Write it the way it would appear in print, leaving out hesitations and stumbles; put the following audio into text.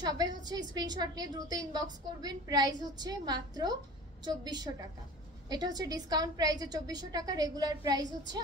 সবাই হচ্ছে স্ক্রিনশট নিয়ে দ্রুত ইনবক্স করবেন। প্রাইস হচ্ছে মাত্র 2400 টাকা। এটা হচ্ছে ডিসকাউন্ট প্রাইসে 2400 টাকা, রেগুলার প্রাইস হচ্ছে।